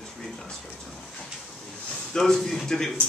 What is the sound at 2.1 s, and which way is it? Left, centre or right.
Speech, centre.